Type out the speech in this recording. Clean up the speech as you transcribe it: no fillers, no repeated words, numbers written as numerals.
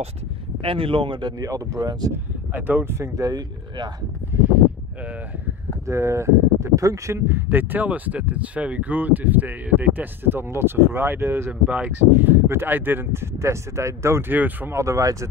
Any longer than the other brands. I don't think they, yeah, the Puncheon, they tell us that it's very good if they test it on lots of riders and bikes, but I didn't test it. I don't hear it from other riders.